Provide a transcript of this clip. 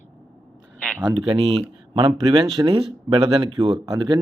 అందుకని మనం prevention is better than cure. అందుకని.